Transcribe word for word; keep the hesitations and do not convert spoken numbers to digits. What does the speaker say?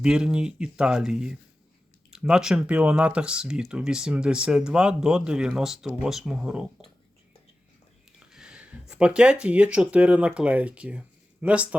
Збірній Італії на чемпіонатах світу вісімдесят два до дев'яносто восьмого року. В пакеті є чотири наклейки.